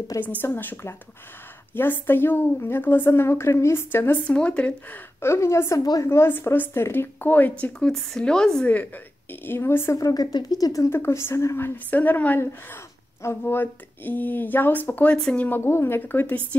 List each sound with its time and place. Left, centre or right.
0.2 s speech: left
4.3 s speech: centre
5.2 s a woman's voice: left
7.8 s speech: centre
8.7 s speech: left
9.9 s speech: left
10.9 s speech: left
15.6 s speech: left